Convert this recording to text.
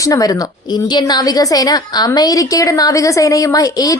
വരുന്നു. ഇന്ത്യൻ നാവികസേന അമേരിക്കയുടെ നാവികസേനയുമായി.